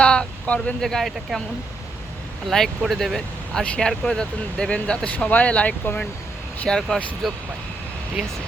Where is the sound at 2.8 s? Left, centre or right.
Centre.